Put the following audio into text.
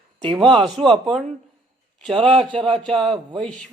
तेव्हा असू आपण चराचराच्या.